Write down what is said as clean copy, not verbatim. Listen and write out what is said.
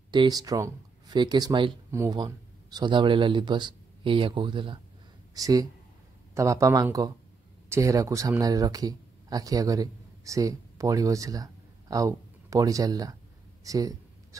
Stay strong, fake a smile, move on. ସଦାବେଳେ Lalit bus ଏଇଆ କହୁଥିଲା। ସେ ତା ବାପା ମାଆଙ୍କ ଚେହେରାକୁ ସାମ୍ନାରେ ରଖି ଆଖି ଆଗରେ ସେ ପଢ଼ି ବସିଲା ଆଉ ପଢ଼ି ଚାଲିଲା ସେ।